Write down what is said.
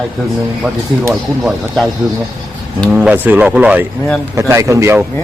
ายครึ่งหนึ่งว่าจะซื้อ100คูณ100เขาจ่ายครึ่งไง ว่าซื้อ100คูณ100 แม่น เขาจ่ายครึ่งเดียว